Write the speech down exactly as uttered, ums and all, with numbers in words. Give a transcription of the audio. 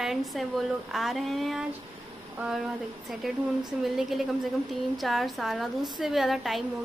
Friends हैं वो लोग आ रहे हैं आज और बहुत एक्साइटेड हूँ उनसे मिलने के लिए। कम से कम तीन चार साल और उससे भी ज़्यादा टाइम हो।